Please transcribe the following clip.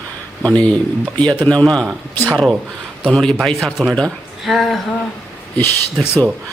মানে ইয়াতে নাও না, ছাড়ো, তখন মানে কি ভাই ছাড়তো না এটা? হ্যাঁ হ্যাঁ। ইস, দেখছো?